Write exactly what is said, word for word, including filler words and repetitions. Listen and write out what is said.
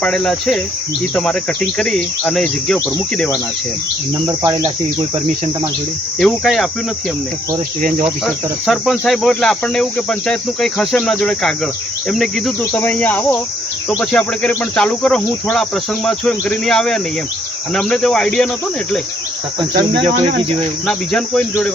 પાડેલા છે એ તમારે કટિંગ કરી અને એ જગ્યા ઉપર મૂકી દેવાના છે. નંબર પાડેલા છે એ કોઈ પરમિશન તમારી જોડે? એવું કાંઈ આપ્યું નથી અમને. Forest range officer તરફ? સરપંચ સાહેબ હોય એટલે આપણને એવું કે પંચાયતનું કંઈક હશે એમના જોડે કાગળ. એમને કીધું તું તમે અહીંયા આવો તો પછી આપણે કરીએ, પણ ચાલુ કરો, હું થોડા પ્રસંગમાં છું એમ કરીને આવ્યા નહીં એમ. અને અમને તો એવો આઈડિયા નહોતો ને એટલે. સરપંચ સિવાય બીજા કોઈ કીધું હોય એવું? ના, બીજાને કોઈ જોડે.